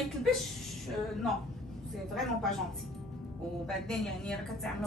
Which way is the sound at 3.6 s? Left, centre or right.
Centre.